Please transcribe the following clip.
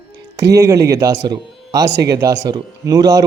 ಕ್ರಿಯೆಗಳಿಗೆ ದಾಸರು, ಆಸೆಗೆ ದಾಸರು, ನೂರಾರು.